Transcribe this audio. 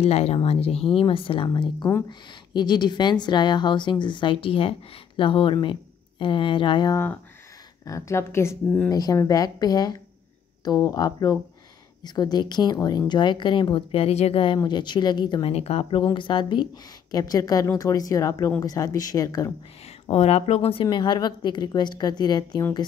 बिस्मिल्लाहिर्रहमानिर्रहीम, अस्सलाम वालेकुम। ये जी डिफेंस राया हाउसिंग सोसाइटी है लाहौर में, राया क्लब के मेरे ख्याल में बैक पे है। तो आप लोग इसको देखें और एंजॉय करें। बहुत प्यारी जगह है, मुझे अच्छी लगी तो मैंने कहा आप लोगों के साथ भी कैप्चर कर लूँ थोड़ी सी और आप लोगों के साथ भी शेयर करूँ। और आप लोगों से मैं हर वक्त एक रिक्वेस्ट करती रहती हूँ कि।